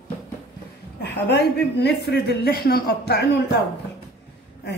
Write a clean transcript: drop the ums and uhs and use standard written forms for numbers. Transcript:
يا حبايبي بنفرد اللي إحنا مقطعينه الأول.